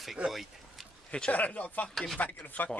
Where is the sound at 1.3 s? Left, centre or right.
Left.